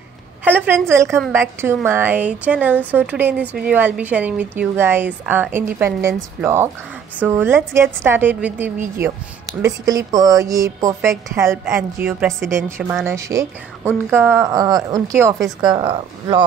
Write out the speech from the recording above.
Hello friends, welcome back to my channel. So today in this video I'll be sharing with you guys independence vlog. So let's get started with the video. Basically ये Perfect Help NGO president Shabana Sheikh उनके office का vlog.